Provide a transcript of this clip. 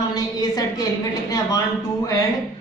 हमने ए सेट के एलिमेंट लिखने हैं 1, 2 एंड।